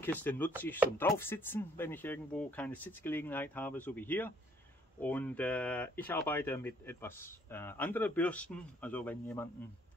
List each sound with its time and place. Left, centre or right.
0.0 s speech: centre